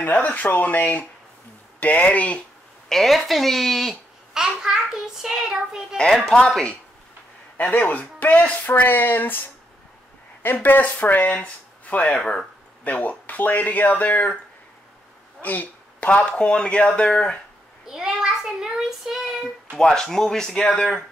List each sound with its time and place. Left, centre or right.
0.0 s speech: left
2.9 s a child's voice: centre
5.9 s speech: centre
7.5 s speech: left
10.4 s speech: left
12.2 s speech: centre
12.8 s speech: left
15.4 s speech: left
17.8 s child singing: centre
19.7 s speech: centre